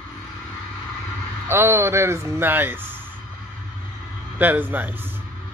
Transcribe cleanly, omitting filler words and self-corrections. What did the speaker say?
Oh, that is nice. That is nice.